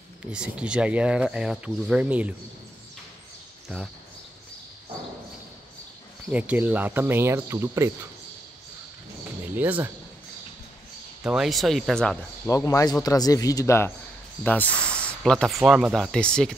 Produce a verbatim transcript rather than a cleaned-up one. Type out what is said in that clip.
Esse aqui já era, era tudo vermelho, tá? E aquele lá também era tudo preto. Beleza? Então é isso aí, pesada. Logo mais vou trazer vídeo da, das plataformas da T C que